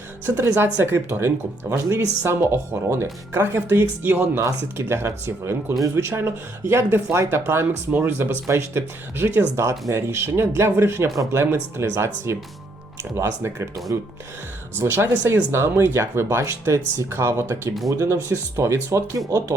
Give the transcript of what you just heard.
Централізація крипторинку, важливість самоохорони, крах FTX і його наслідки для гравців ринку, ну і, звичайно, як DeFi та Primex можуть забезпечити життєздатне рішення для вирішення проблеми централізації власне криптовалют. Залишайтеся із нами, як ви бачите, цікаво таки буде на всі 100%. Отож.